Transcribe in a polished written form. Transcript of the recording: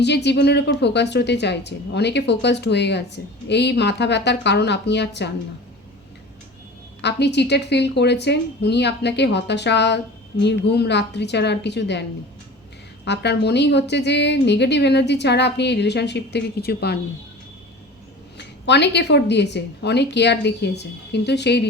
নিজের জীবনের ওপর ফোকাসড হতে চাইছেন। অনেকে ফোকাসড হয়ে গেছে। এই মাথা ব্যথার কারণ আপনি আর চান না। আপনি চিটেড ফিল করেছেন, উনি আপনাকে হতাশা, নির্ঘুম রাত্রি ছাড়া আর কিছু দেননি। আপনার মনেই হচ্ছে যে নেগেটিভ এনার্জি ছাড়া আপনি এই রিলেশনশিপ থেকে কিছু পাননি। অনেক এফোর্ট দিয়েছেন, অনেক কেয়ার দেখিয়েছেন, কিন্তু সেই